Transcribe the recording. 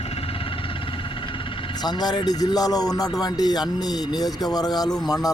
సంగారెడ్డి జిల్లాలో ఉన్నటువంటి అన్ని నియోజకవర్గాలు, మండలాలు.